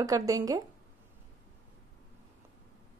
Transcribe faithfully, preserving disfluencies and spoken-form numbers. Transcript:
कर देंगे।